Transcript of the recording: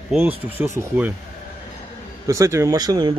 Полностью все сухое. То есть с этими машинами.